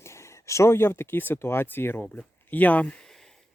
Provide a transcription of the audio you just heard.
Що я в такій ситуації роблю? Я